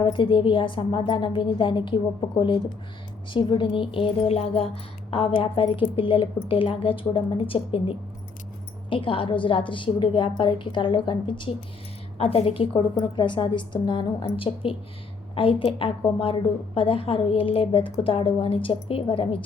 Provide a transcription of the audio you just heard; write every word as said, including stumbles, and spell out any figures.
పార్వతీదేవి ఆ సమాధానం విని దానికి ఒప్పుకోలేదు. శివుడిని ఏదోలాగా ఆ వ్యాపారికి పిల్లలు పుట్టేలాగా చూడమని చెప్పింది. ఇక ఆ రోజు రాత్రి శివుడు వ్యాపారికి కలలో కనిపించి అతడికి కొడుకును ప్రసాదిస్తున్నాను అని చెప్పి, అయితే ఆ కుమారుడు పదహారు ఏళ్ళే బ్రతుకుతాడు అని చెప్పి వరమిచ్చాడు.